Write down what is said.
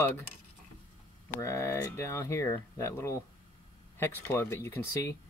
Plug right down here, that little hex plug that you can see.